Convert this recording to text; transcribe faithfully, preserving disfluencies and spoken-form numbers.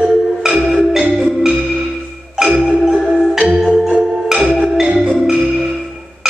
(no speech)